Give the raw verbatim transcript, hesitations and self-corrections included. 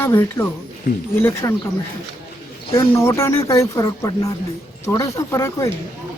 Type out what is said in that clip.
भेटलो election commission, ते नोटाने काही फरक पडणार नाही, थोडासा फरक होईल.